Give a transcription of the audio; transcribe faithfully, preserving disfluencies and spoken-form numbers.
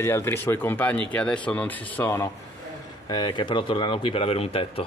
Gli altri suoi compagni che adesso non ci sono, eh, che però tornano qui per avere un tetto.